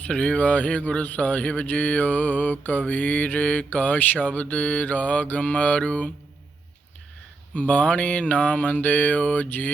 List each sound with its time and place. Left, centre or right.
0.1 s speech: left
7.5 s speech: left